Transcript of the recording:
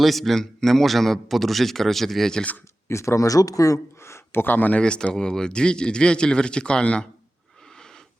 Блін, не можемо подружити, короче, двигатель із промежуткою, поки ми не виставили двигатель вертикально.